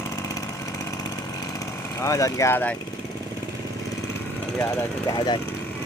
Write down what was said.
Đó, lên ga đây. Lên ga đây, chạy đây.